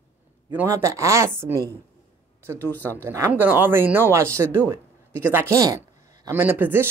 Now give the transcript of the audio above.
You don't have to ask me to do something. I'm going to already know I should do it because I can. I'm in a position.